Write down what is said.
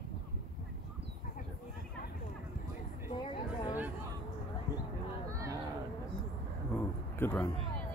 There you go. Oh, good run.